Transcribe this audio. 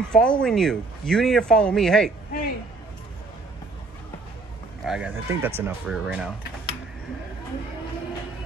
Following you. You need to follow me. Hey. Hey. All right, guys, I think that's enough for right now.